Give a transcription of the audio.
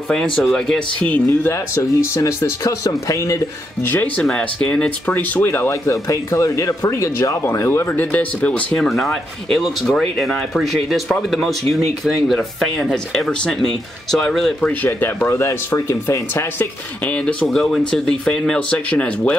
Fan, so I guess he knew that, so he sent us this custom painted Jason mask, and it's pretty sweet. I like the paint color. He did a pretty good job on it. Whoever did this, if it was him or not, it looks great, and I appreciate this. Probably the most unique thing that a fan has ever sent me, so I really appreciate that, bro. That is freaking fantastic, and this will go into the fan mail section as well.